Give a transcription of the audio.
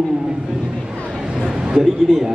Jadi gini ya.